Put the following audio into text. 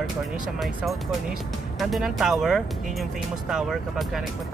Corniche, sa may South Corniche. Nandun ang tower, yun yung famous tower kapag ka nagpunta.